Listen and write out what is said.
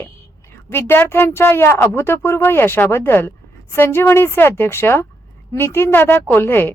विद्यार्थ्यांच्या या अभूतपूर्व यशाबद्दल संजीवनीचे अध्यक्ष नितीनदादा कोल्हे.